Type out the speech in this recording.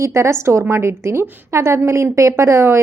ಈ ಥರ ಸ್ಟೋರ್ ಮಾಡಿಡ್ತೀನಿ. ಅದಾದಮೇಲೆ ಇನ್ನು ಪೇಪರ್.